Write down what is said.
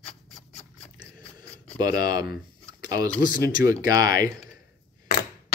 But I was listening to a guy.